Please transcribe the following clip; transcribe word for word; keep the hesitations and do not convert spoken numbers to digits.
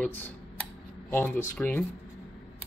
What's on the screen.